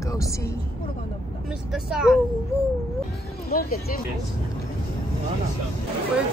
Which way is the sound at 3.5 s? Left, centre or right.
Left.